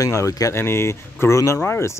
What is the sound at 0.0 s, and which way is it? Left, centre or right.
Speech, left.